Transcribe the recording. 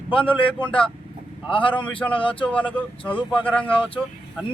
ఇబ్బందులు లేకుండా ఆహారం విషయంలో కావచ్చు, వాళ్ళకు చదువు ప్రకారం కావచ్చు, అన్ని.